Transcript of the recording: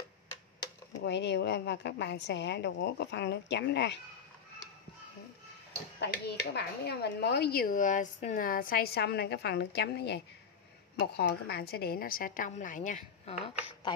Quậy đều lên và các bạn sẽ đổ cái phần nước chấm ra. Tại vì các bạn biết không, mình mới vừa xay xong nên cái phần nước chấm nó vậy. Một hồi các bạn sẽ để nó sẽ trong lại nha. Đó. Tại